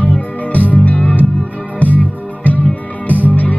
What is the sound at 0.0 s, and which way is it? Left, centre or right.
Music, left.